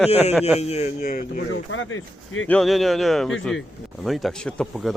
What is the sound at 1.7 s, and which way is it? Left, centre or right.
Speech, left.